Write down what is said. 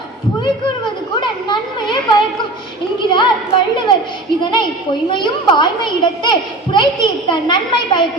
பொய் கூறுவது கூட நன்மையே பயக்கும் என்கிறார் வள்ளுவர். இதனை பொய்மையும் வாய்மை இடத்தே புரை தீர்த்த நன்மை பயக்கும்.